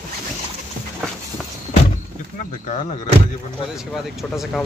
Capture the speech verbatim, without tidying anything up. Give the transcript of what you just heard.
कितना बेकार लग रहा है ये बंदा। कॉलेज के बाद एक छोटा सा काम।